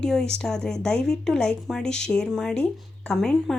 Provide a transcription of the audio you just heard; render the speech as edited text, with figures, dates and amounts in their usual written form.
Video ಇಷ್ಟ ಆದರೆ ದಯವಿಟ್ಟು ಲೈಕ್ ಮಾಡಿ, ಶೇರ್ ಮಾಡಿ, ಕಮೆಂಟ್ ಮಾಡಿ.